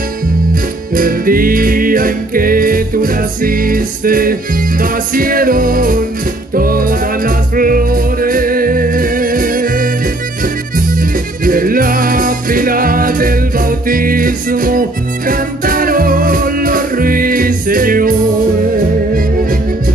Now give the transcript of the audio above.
El día en que tú naciste, nacieron todas las flores. Y en la pila del bautismo cantaron los ruiseñores.